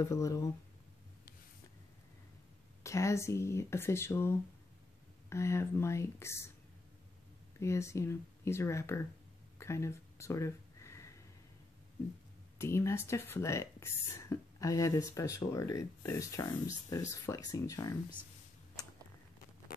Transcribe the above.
A little Kazzy official. I have Mike's because, you know, he's a rapper, kind of, sort of. D-Master Flex. I had a special order those charms, those flexing charms.